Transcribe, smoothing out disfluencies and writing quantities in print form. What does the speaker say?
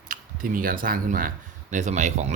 ที่มีการสร้างขึ้นมาในสมัยของ